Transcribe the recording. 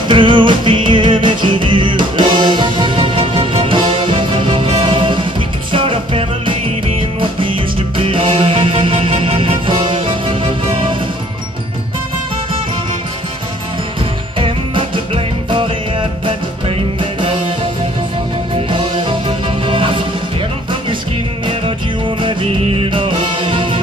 Through with the image of you. We could start a family being what we used to be. Am not to blame for the advent of pain. I suck the venom from your skin, yeah, but you won't let me know.